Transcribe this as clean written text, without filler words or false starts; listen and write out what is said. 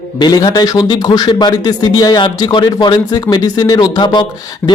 বেলেঘাটায় সন্দীপ ঘোষের বাড়িতে সিবিআই আরজি করের ফরেন্সিক মেডিসিনের অধ্যাপক।